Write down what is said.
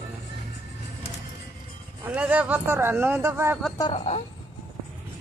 ᱩᱱᱤ ᱫᱚᱭ ᱵᱚᱛᱚᱨᱚᱜᱼᱟ, ᱱᱩᱭ ᱫᱚ ᱵᱟᱭ ᱵᱚᱛᱚᱨᱚᱜᱼᱟ᱾